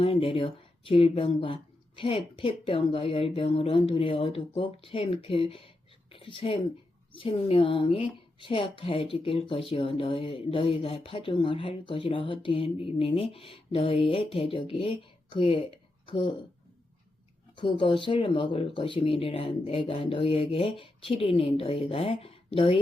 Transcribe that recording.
내려 질병과 폐병과 열병으로 눈에 어둡고 생명이 쇠약해질 것이요 너희가 파종을 할 것이라 하리니 너희의 대적이 그것을 먹을 것임이니라. 내가 너희에게 치리니 너희가 너희.